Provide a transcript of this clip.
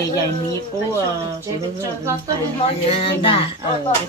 Dạy mì của.